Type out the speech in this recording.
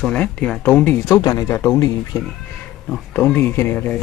ဆိုလဲဒီမှာတုံးတီစုပ်တန်နေကြတုံးတီဖြစ်နေနော်တုံးတီဖြစ်နေတော့။